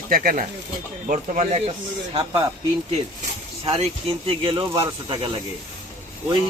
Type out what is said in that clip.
টাকা না, বর্তমানে একটা ছাপা প্রিন্টের শাড়ি কিনতে গেলেও 1200 টাকা লাগে। ওই।